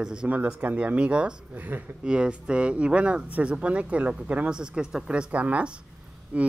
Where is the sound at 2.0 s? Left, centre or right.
Centre.